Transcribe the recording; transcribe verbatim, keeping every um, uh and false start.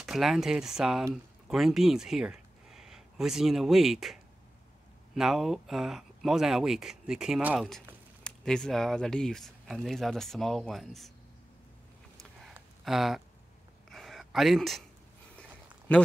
Planted some green beans here. Within a week, now uh, more than a week, they came out. These are the leaves, and these are the small ones. Uh, I didn't.